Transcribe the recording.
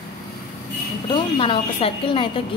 ఇప్పుడు మనం ఒక సర్కిల్ని అయితే